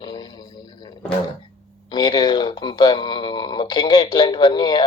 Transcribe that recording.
మీరు ముఖ్యంగా ఇట్లాంటివన్నీ.